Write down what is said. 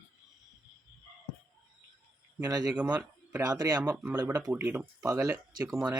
ഇങ്ങനെ ചിക്കുമോൻ രാത്രിയാകുമ്പം നമ്മളിവിടെ പൂട്ടിയിടും. പകൽ ചിക്കുമോനെ.